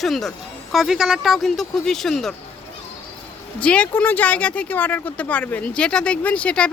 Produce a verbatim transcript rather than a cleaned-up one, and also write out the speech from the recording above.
সুন্দর। কফি কালারটাও কিন্তু খুবই সুন্দর। যে কোনো জায়গা থেকে অর্ডার করতে পারবেন, যেটা দেখবেন সেটাই।